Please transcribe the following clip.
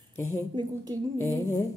Ehe. Ni kuking. Ehe.